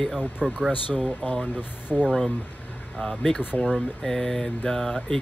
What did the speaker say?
El Progreso on the forum, Maker Forum, and a